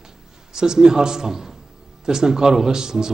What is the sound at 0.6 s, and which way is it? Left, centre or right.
A man's voice, right.